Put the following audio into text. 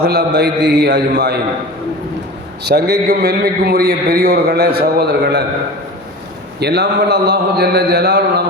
அஹ்ல பைத்திஹி அஜ்மாயின். சங்கைக்கும் மென்மைக்கும் உரிய பெரியோர்களே, சகோதரர்களே, எல்லாம் வல்ல அல்லாஹு ஜல்ல ஜலாலு நாம்.